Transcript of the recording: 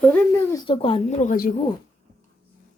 8명에서 자꾸 안 늘어가지고.